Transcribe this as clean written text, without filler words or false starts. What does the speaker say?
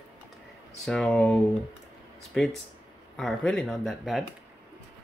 So speeds are really not that bad.